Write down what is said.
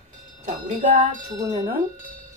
자, 우리가 죽으면은